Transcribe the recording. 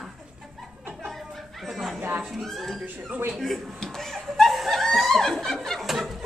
They're coming back. She needs leadership. Wait.